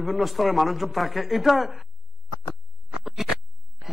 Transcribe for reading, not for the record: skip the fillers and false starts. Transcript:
বিভিন্ন স্তরের মানুষজন থাকে, এটা।